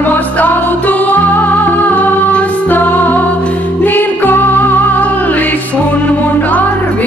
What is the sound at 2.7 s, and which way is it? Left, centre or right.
Music, left.